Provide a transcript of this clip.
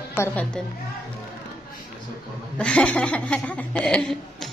Parfait.